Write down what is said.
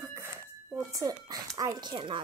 I cannot.